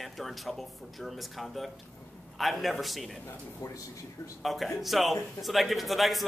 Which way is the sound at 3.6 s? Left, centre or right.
Left.